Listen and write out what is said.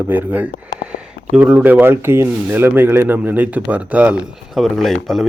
பேர்கள். இவர்களுடைய வாழ்க்கையின் நிலைமைகளை நாம் நினைத்து பார்த்தால் அவர்களை பல.